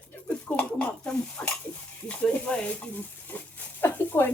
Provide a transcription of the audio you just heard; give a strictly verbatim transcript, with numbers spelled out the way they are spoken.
จะไปกุมขมับทำไม มีตัวช่วยให้กิน กล้วย